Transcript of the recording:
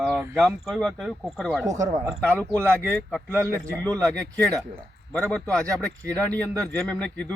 ગામ કયું? આ કયું? ખોખરવાડા. ખોખરવાડા. અને તાલુકો લાગે કઠલાલ ને જિલ્લો લાગે ખેડા. ખેડા. બરાબર. તો આજે આપણે ખેડાની અંદર જેમ એમણે કીધું.